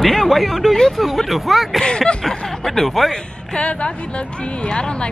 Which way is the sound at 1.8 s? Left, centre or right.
Left.